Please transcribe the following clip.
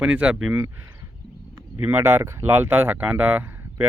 कंपनीचा भीमा डार्क लाल ताज हा कांदा.